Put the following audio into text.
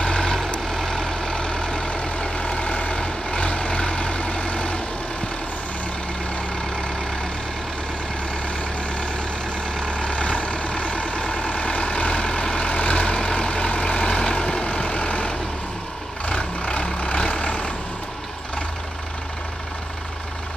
(no speech)